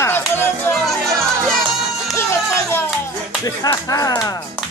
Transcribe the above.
¡Viva España!